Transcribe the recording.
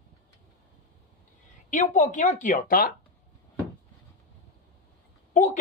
E um pouquinho aqui, ó, tá? Por